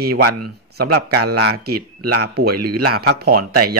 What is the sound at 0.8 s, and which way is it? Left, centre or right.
A man's voice, right.